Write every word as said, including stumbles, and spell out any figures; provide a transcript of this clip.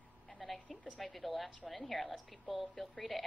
And then I think this might be the last one in here, unless people feel free to